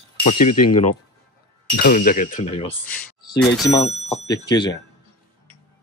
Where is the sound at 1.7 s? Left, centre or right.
Left.